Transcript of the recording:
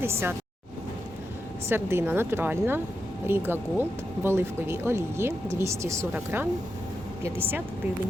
50. Сардина натуральна, Ріга Голд в оливковій олії 240 грамів, 50 гривень.